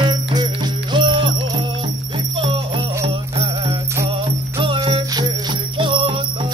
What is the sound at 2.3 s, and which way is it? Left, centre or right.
Music, right.